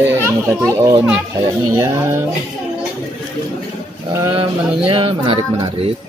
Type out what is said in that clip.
Ini tadi, oh nih kayaknya yang menunya menarik-menarik.